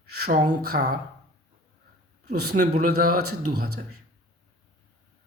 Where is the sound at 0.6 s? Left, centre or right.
Right.